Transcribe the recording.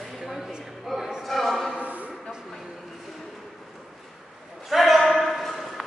Goes, everything goes. No pointing. Scramble!